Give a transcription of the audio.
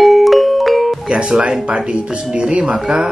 Ya, selain padi itu sendiri, maka